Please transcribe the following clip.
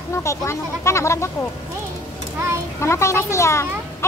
No, kay kuan kana murag dako. Hey. Hi. Namatay na siya. Ay.